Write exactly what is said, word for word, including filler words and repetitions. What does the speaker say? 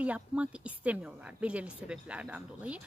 Yapmak istemiyorlar belirli sebeplerden dolayı.